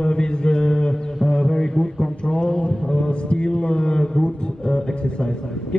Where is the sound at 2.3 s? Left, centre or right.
Left.